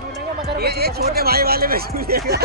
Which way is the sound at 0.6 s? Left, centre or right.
Right.